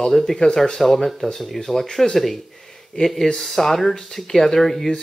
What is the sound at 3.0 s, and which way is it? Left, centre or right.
Speech, left.